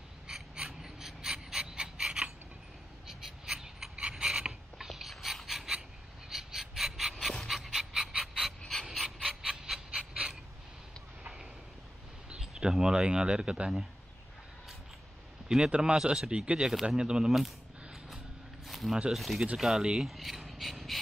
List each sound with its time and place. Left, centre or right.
0.3 s gasp: centre
3.1 s a sound: centre
7.4 s dog: centre
8.4 s mechanisms: centre
12.3 s speech: centre
15.4 s speech: centre
18.7 s a sound: centre
19.1 s speech: centre
19.5 s speech: centre
20.1 s mechanisms: centre